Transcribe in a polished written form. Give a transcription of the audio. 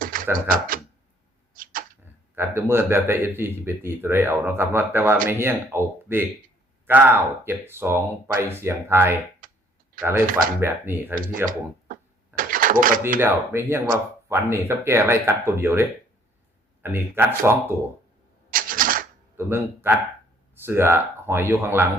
สั่นครับ กัดอยู่มือ แล้วแต่เอฟซีสิไปตีตัวใดเอาเนาะครับเนาะ แต่ว่าแม่เฮียงเอาเลข 972 ไปเสี่ยงทาย ก็เลยฝันแบบนี้ครับพี่ครับผม ปกติแล้วแม่เฮียงว่าฝันนี่กับแก้ไล่กัดตัวเดียวเด้ อันนี้กัดสองตัว ตัวหนึ่งกัดเสื้อห้อยอยู่ข้างหลัง